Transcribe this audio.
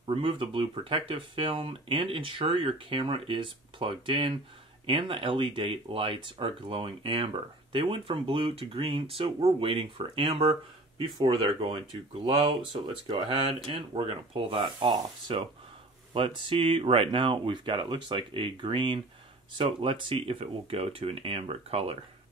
Remove the blue protective film and ensure your camera is plugged in and the LED lights are glowing amber. They went from blue to green, so we're waiting for amber before they're going to glow. So let's go ahead and we're going to pull that off. So let's see, right now we've got, it looks like a green. So let's see if it will go to an amber color.